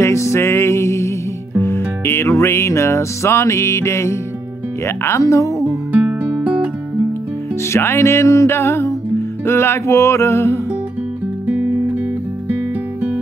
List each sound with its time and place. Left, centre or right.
0.0 s music: left
4.8 s speech: left
5.9 s music: right
7.7 s music: left
11.4 s music: right